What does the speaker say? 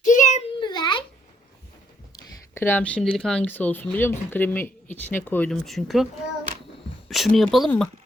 Krem ver. Krem şimdilik hangisi olsun biliyor musun? Kremi içine koydum çünkü. Şunu yapalım mı?